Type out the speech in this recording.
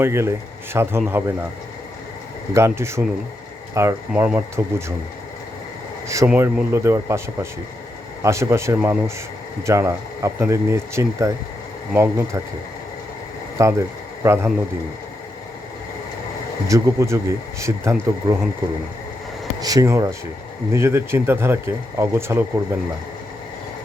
গেলে সাধন হবে না। গানটি শুনুন আর মর্মার্থ বুঝুন। সময়ের মূল্য দেওয়ার পাশাপাশি আশেপাশের মানুষ যারা আপনাদের নিয়ে চিন্তায় মগ্ন থাকে তাদের প্রাধান্য দিন। যুগোপযোগী সিদ্ধান্ত গ্রহণ করুন। সিংহ রাশি, নিজেদের চিন্তাধারাকে অগোছালো করবেন না।